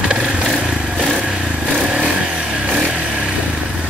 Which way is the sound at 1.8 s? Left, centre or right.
Centre.